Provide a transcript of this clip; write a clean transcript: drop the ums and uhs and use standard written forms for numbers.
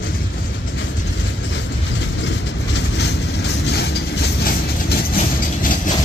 (no speech)